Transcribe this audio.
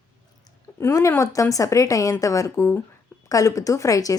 నూనె మొత్తం సపరేట్ అయ్యేంత వరకు కలుపుతూ ఫ్రై.